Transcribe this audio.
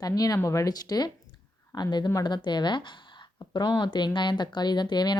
தண்ணியை நம்ம வடிச்சிட்டு அந்த இது மட்டும் தான் தேவை. அப்புறம் வெங்காயம், தக்காளி இதான் தேவையான.